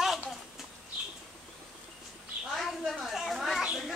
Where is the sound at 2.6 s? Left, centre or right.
Centre.